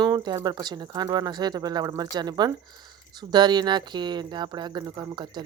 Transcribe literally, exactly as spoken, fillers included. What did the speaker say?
ત્યારબાદ પછી એને ખાંડવાના છે. તો પહેલાં આપણે મરચાંને પણ સુધારી નાખીએ અને આપણે આગળનું કામકાજ.